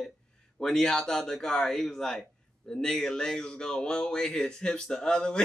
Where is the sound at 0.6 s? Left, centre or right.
Centre.